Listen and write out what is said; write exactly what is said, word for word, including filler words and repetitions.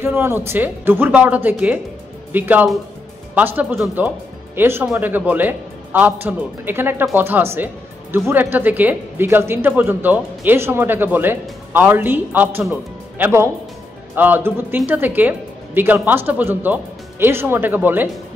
Second one হচ্ছে দুপুর বারোটা থেকে বিকাল পাঁচটা পর্যন্ত, এর সময়টাকে বলে আফটারনুন। এখানে একটা কথা আছে, দুপুর একটা থেকে বিকাল তিনটা পর্যন্ত এই সময়টাকে বলে আর্লি আফটারনুন এবং দুপুর তিনটা থেকে বিকাল পাঁচটা পর্যন্ত এই সময়টাকে বলে।